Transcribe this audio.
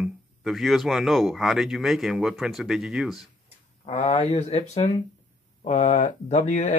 The viewers want to know, how did you make it and what printer did you use? I use Epson WF.